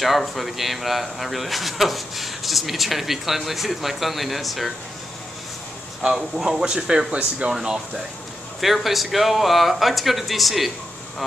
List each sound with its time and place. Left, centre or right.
0.0 s speech: centre
6.0 s speech: centre
7.1 s speech: right
7.4 s speech: centre